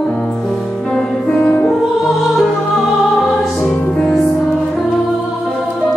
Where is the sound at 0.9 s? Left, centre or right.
Centre.